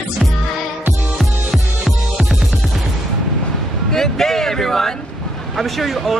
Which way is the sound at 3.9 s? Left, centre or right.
Centre.